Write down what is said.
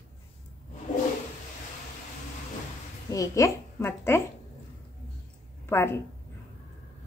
ಹೀಗೆ ಮತ್ತೆ ಪರ್ಲ್.